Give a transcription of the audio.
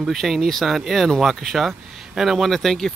Boucher Nissan in Waukesha, and I want to thank you.